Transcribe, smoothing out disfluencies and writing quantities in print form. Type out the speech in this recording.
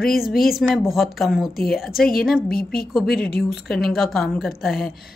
भी इसमें बहुत कम होती है। अच्छा, ये ना बीपी को भी रिड्यूस करने का काम करता है।